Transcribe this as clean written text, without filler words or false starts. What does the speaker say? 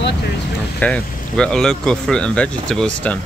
Okay, we've got a local fruit and vegetable stand.